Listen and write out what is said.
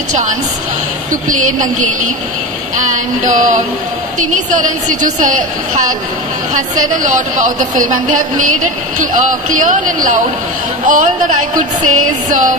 Chance to play Nangeli, and Tini sir and Siju sir has said a lot about the film, and they have made it clear and loud. All that I could say is